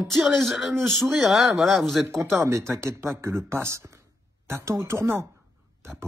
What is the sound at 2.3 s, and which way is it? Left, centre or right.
Speech, right.